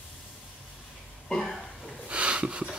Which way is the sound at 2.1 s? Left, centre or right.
Right.